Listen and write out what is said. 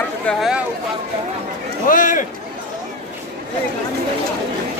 है।